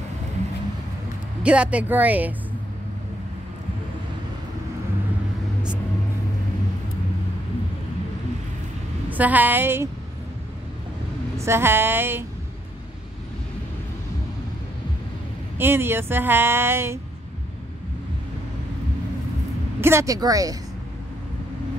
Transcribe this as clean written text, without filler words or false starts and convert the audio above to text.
Get out that grass. Say hey. Say hey. India, say hey. Get out the grass.